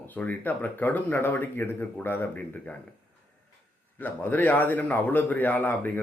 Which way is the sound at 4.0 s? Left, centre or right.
Left.